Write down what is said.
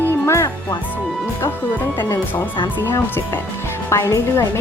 มากกว่า0ก็คือตั้งแต่ 1 2 3 4 5 6 7 8 ไปเรื่อยๆไม่